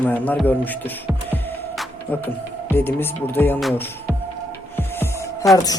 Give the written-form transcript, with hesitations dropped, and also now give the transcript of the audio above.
Olmayanlar görmüştür. Bakın, ledimiz burada yanıyor. Her tuşa